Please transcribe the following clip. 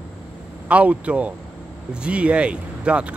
AutoVA.com.